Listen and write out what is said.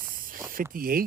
58.